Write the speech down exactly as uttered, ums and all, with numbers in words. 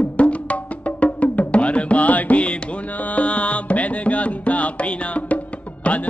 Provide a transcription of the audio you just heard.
වරබාගේ ගුණා බැඳගත්තා පිනා.